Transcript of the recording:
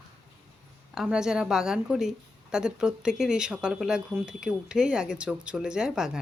আমরা যারা বাগান করি তাদের প্রত্যেকেরই সকালবেলা ঘুম থেকে উঠেই আগে চোখ চলে যায় বাগান।